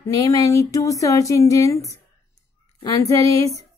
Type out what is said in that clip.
Name any two search engines. Answer is